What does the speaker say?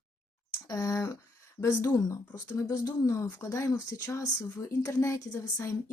Бездумно, просто ми бездумно вкладаємо в цей час в інтернеті, зависаємо.